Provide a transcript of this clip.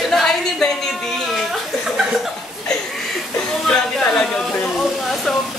Na ay ni Benedict. Grabe talaga, girl. Oo nga, sobra.